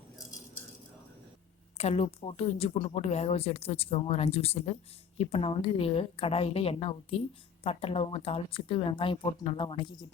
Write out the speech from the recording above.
கல் உப்பு போட்டு இஞ்சி பூண்டு போட்டு வேக வச்சு எடுத்து வச்சுக்கோங்க ஒரு 5 விசில். இப்போ நான் வந்து கடாயில் எண்ணெய் ஊற்றி பட்டை லவங்கம் தாளிச்சிட்டு வெங்காயம் போட்டு நல்லா வணக்கிக்கிட்டு.